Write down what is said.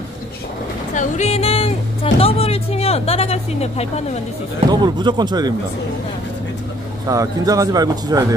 자, 우리는 자, 더블을 치면 따라갈 수 있는 발판을 만들 수 있어요. 더블 무조건 쳐야 됩니다. 자, 긴장하지 말고 치셔야 돼요.